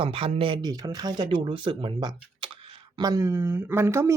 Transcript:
สัมพันธ์ในอดีตค่อนข้างจะดูรู้สึกเหมือนแบบ มันก็มี